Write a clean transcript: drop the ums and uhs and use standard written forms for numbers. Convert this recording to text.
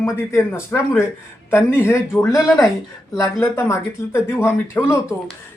मध्ये ते नसल्यामुळे त्यांनी हे जोडलेलं नाही. लागलं तर मागितलं तर देऊ, आम्ही ठेवलो होतो.